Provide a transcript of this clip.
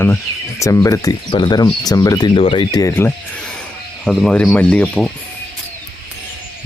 ചെമ്പരത്തി, പലതരം ചെമ്പരത്തിന്റെ വെറൈറ്റി ആയിട്ടുള്ള, അതുമാതിരി മല്ലികപ്പൂ.